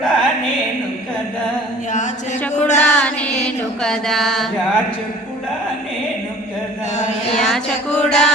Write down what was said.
నేను కదా. యాచకుడా నేను కదా. యాచకుడా నేను కదా. యాచకుడా.